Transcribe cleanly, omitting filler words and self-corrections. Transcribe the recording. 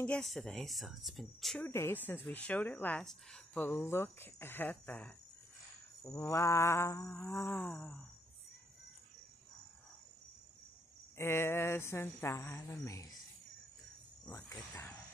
Yesterday, so it's been 2 days since we showed it last, but look at that. Wow. Isn't that amazing? Look at that.